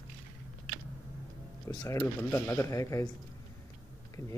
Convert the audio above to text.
कोई साइड में बंदा लग रहा है गाइस।